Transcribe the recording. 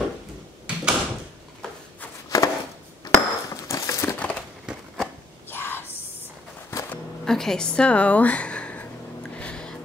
Yes. Okay, so